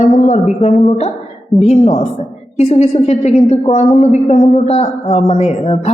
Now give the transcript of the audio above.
মূল্য আর বিক্রয় মূল্যটা ভিন্ন আছে। কিছু কিছু ক্ষেত্রে কিন্তু ক্রয় মূল্য বিক্রয় মূল্যটা মানে।